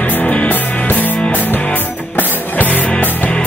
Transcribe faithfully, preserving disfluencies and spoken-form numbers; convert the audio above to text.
(no speech)